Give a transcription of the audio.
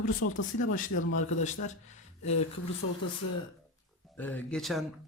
Kıbrıs oltasıyla başlayalım arkadaşlar. Kıbrıs oltası geçen